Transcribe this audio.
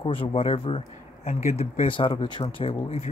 Or whatever, and get the best out of the turntable. If